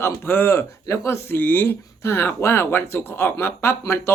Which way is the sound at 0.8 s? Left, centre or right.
Left.